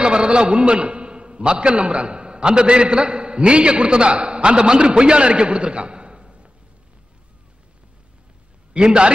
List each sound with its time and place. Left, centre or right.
0.0 s a man's voice: right
8.7 s a man's voice: right